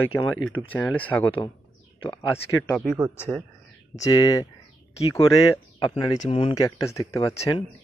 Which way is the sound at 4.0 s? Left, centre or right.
Centre.